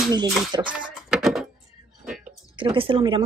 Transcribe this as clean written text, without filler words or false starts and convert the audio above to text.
mililitros. Creo que este lo miramos.